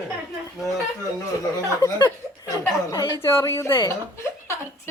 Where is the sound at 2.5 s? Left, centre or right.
Left.